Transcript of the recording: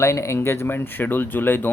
Engagement schedule July 2.